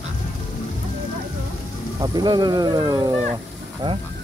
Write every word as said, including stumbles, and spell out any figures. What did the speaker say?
Apik lho lho lho. Hah?